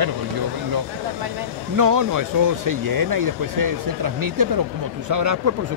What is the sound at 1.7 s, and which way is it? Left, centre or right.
Speech, right.